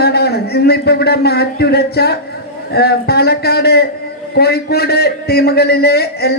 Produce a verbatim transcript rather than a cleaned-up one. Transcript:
നാടാണ്. ഇന്നിപ്പോ ഇവിടെ മാറ്റുരച്ച ആ, പാലക്കാട്, കോഴിക്കോട് ടീമുകളിലെ എല്ലാ.